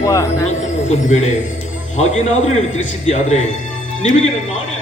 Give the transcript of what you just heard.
ಒಂದು ವೇಳೆ ಹಾಗೇನಾದ್ರೂ ನೀವು ತಿಳಿಸಿದ್ದೆ ಆದ್ರೆ ನಿಮಗೆ ನನ್ನ ಆಣೆ.